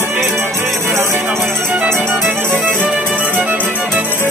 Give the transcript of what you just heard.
José, José, por arriba, por arriba.